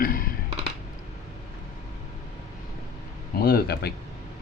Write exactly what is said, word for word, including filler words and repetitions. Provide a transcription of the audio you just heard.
มือกับไป